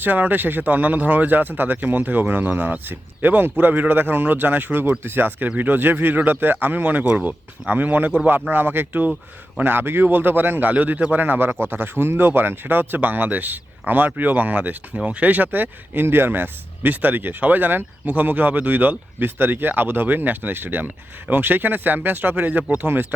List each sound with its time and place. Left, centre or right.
0.0 s speech: right
8.9 s speech: right
9.6 s speech: right
22.6 s speech: right